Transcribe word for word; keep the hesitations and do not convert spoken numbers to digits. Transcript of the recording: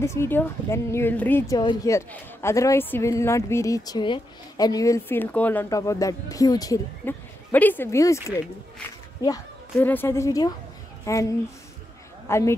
This video, then you will reach over here. Otherwise you will not be reach here and you will feel cold on top of that huge hill. No? But its view is great. Yeah, so let's start this video and I'll meet.